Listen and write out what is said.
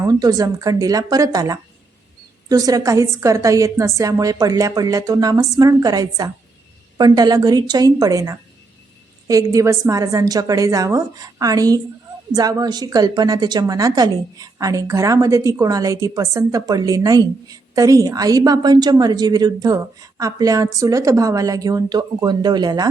तो जमखंडीला परत आला. दुसरं काहीच करता येत नसल्यामुळे पडल्या पडल्या तो नामस्मरण करायचा, पण त्याला घरी चैन पडेना. एक दिवस महाराजांच्याकडे जावं अशी कल्पना त्याच्या मनात आली आणि घरामध्ये ती कोणालाही ती पसंत पडली नाही, तरी आईबापांच्या मर्जीविरुद्ध आपल्या चुलत भावाला घेऊन तो गोंदवल्याला.